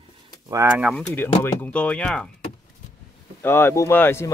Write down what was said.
Và ngắm thủy điện Hòa Bình cùng tôi nhá. Rồi, Boom ơi, xin mời.